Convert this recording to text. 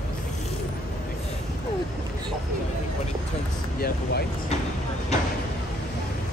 When it turns yellow white.